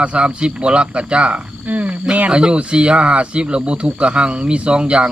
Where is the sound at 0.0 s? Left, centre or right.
Right.